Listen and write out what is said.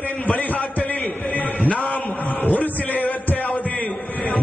வழிகாட்டலில் நாம் ஒரு சிலவற்றையாவது.